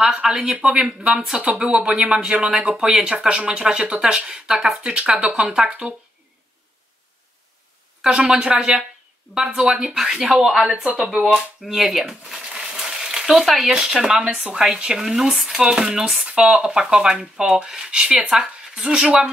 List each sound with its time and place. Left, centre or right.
0.0 s speech: centre
8.0 s a woman's voice: centre
11.6 s speech: centre
13.7 s speech: centre